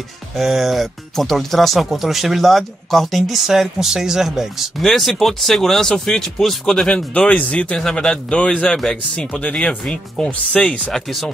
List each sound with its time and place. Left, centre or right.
0.4 s speech: centre
1.1 s speech: centre
1.8 s speech: centre
4.8 s speech: centre
7.2 s speech: left
7.7 s a man's voice: left
8.7 s speech: centre
9.3 s speech: left
10.1 s a man's voice: centre
10.9 s speech: centre